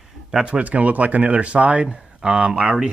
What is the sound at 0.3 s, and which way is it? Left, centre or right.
Speech, centre.